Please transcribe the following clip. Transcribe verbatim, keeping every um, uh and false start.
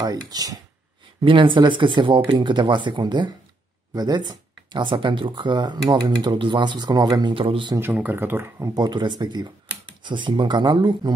Aici. Bineînțeles că se va opri în câteva secunde. Vedeți? Asta pentru că nu avem introdus, v-am spus că nu avem introdus niciun încărcător în portul respectiv. Să schimbăm canalul. Nu.